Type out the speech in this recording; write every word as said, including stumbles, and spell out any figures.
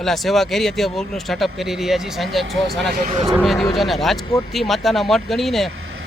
પેલા સેવા કરી, અત્યારે બ્લોગનું સ્ટાર્ટઅપ કરી રહ્યા છીએ. સાંજે છ સાડા છ જેવો સમય થયો છે અને રાજકોટથી માતાના મઠ ગણીને.